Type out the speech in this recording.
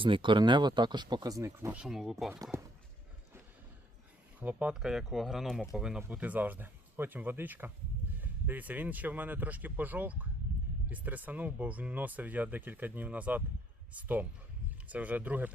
Коренева також показник в нашому випадку. Лопатка, як у агронома, повинна бути завжди. Потім водичка. Дивіться, він ще в мене трошки пожовк і стресанув, бо вносив я декілька днів назад стомп. Це вже друге.